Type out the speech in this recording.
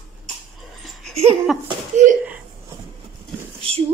شو؟